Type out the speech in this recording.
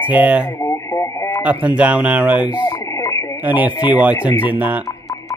Here, up and down arrows, only a few items in that.